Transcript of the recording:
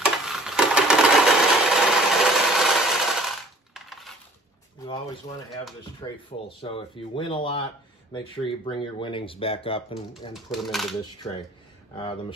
You always want to have this tray full, so if you win a lot, make sure you bring your winnings back up and put them into this tray. The